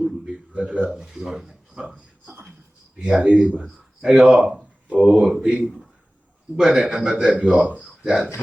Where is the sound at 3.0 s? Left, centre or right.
Centre.